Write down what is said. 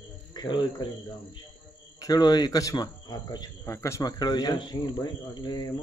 ખેડોઈ કરીને ગામ છે. ખેડોઈ કચ્છમાં? હા, કચ્છમાં. હા, કચ્છમાં ખેડોઈ છે. સિંહ એટલે એમાં.